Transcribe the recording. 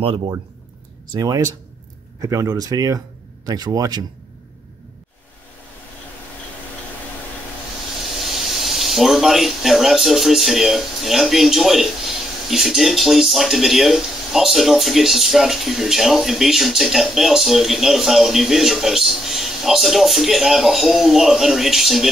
Motherboard. So anyways, hope you all enjoyed this video. Thanks for watching. Well, everybody, that wraps up for this video, and I hope you enjoyed it. If you did, please like the video. Also, don't forget to subscribe to your channel and be sure to tick that bell so you'll get notified when new videos are posted. Also, don't forget I have a whole lot of other interesting videos.